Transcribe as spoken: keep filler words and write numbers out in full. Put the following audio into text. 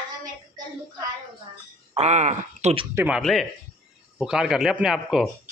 मेरे को कल बुखार होगा। हाँ, तू छुट्टी मार ले, बुखार कर ले अपने आप को।